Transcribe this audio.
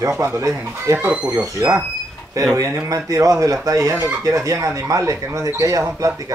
Cuando le dicen, es por curiosidad, pero viene un mentiroso y le está diciendo que quiere 100 animales, que no sé qué, ya son pláticas.